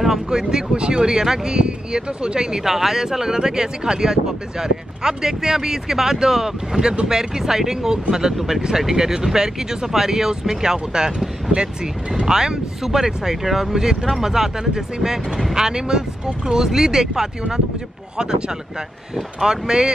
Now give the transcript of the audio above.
हमको इतनी खुशी हो रही है ना कि ये तो सोचा ही नहीं था। आज ऐसा लग रहा था कि ऐसी खाली आज वापस जा रहे हैं। अब देखते हैं अभी इसके बाद हम जब दोपहर की साइटिंग हो, मतलब दोपहर की साइटिंग कह रही हूँ, दोपहर की जो सफारी है उसमें क्या होता है। Let's see. I am super excited और मुझे इतना मज़ा आता है ना, जैसे ही मैं एनिमल्स को क्लोजली देख पाती हूँ ना तो मुझे बहुत अच्छा लगता है। और मैं